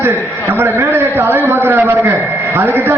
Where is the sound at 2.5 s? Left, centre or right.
Right.